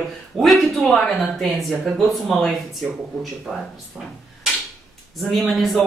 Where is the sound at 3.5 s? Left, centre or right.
Centre.